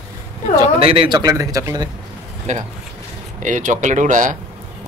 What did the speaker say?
ଦେଖି ଦେଖି, ଚକୋଲେଟ୍ ଦେଖି, ଚକୋଲେଟ୍ ଦେଖ, ଦେଖା। ଏଇ ଚକୋଲେଟ୍ ଗୁଡ଼ା।